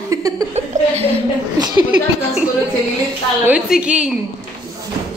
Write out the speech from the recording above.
O itse keng?